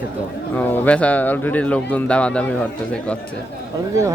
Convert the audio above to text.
ও বেচা অলরেডি লোকজন দামাদামি করতেছে করছে। অলরেডি।